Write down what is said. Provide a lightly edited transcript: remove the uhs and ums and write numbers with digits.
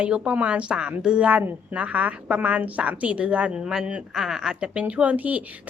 อายุประมาณ 3 เดือนนะคะ ประมาณ 3-4 เดือน มันอาจจะเป็นช่วงที่